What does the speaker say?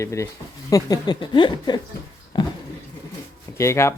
ไม่ดี โอเคครับ